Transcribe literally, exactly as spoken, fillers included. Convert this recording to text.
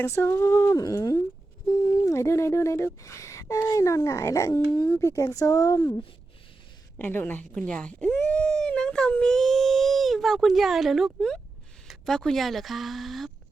งส้มอืมไหนดูไหนดูไหนดู เอ้ยนอนหงายแล้วอืมพี่แกงส้ม ไหนลูกไหนคุณยายเอ้ยน้องทอมมี่ ว่าคุณยายเหรอลูกหืม ว่าคุณยายเหรอครับ